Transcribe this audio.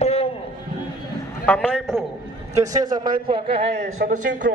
Tum amaiphu, KCS amaiphu akehai Sonu Sing Kro.